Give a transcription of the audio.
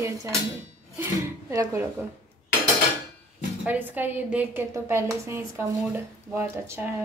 चांदी रखो रखो। और इसका ये देख के तो पहले से ही इसका मूड बहुत अच्छा है।